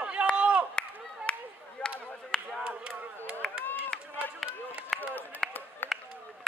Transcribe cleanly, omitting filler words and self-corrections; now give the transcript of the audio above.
Jo!